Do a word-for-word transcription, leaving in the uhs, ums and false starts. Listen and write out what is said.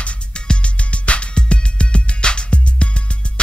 (no speech)